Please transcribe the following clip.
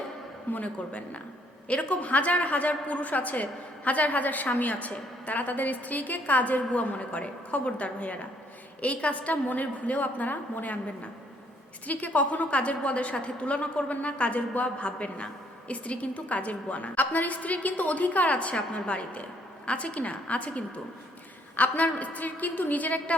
মনে করবেন না। এরকম হাজার হাজার পুরুষ আছে, হাজার হাজার স্বামী আছে, তারা তাদের স্ত্রীকে কাজের বুয়া মনে করে। খবরদার ভাইয়ারা, এই কাজটা মনের ভুলেও আপনারা মনে আনবেন না। স্ত্রীকে কখনো কাজের বুয়াদের সাথে তুলনা করবেন না, কাজের বুয়া ভাববেন না। স্ত্রী কিন্তু কাজের বুয়া না। আপনার স্ত্রীর কিন্তু অধিকার আছে আপনার বাড়িতে, আছে কি না? আছে কিন্তু। আপনার স্ত্রীর কিন্তু নিজের একটা